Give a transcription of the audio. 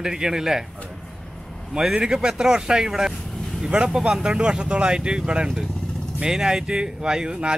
ഇരിക്കുകയാണല്ലേ? മൊയ്തീനക്ക് ഇപ്പൊ എത്ര വർഷമായി ഇവിടെ? ഇവിടെ ഇപ്പൊ 12 വർഷത്തോളമായിട്ട് ഇവിടെ ഉണ്ട്. മെയിനായിട്ട് 4.